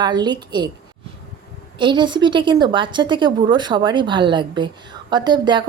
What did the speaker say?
Garlic egg. এই রেসিপিটা কিন্তু বাচ্চা থেকে বুড়ো সবারই ভাল লাগবে। অতএব দেখো।